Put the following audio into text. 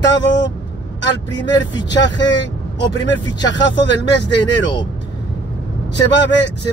Al primer fichaje o primer fichajazo del mes de enero. Se va